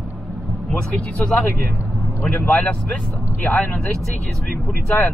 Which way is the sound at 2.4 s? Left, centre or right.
Left.